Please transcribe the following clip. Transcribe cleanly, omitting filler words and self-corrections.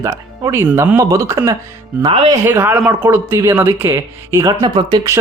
ನೋಡಿ, ನಮ್ಮ ಬದುಕನ್ನು ನಾವೇ ಹೇಗೆ ಹಾಳು ಮಾಡ್ಕೊಳ್ಳುತ್ತೀವಿ ಅನ್ನೋದಕ್ಕೆ ಈ ಘಟನೆ ಪ್ರತ್ಯಕ್ಷ.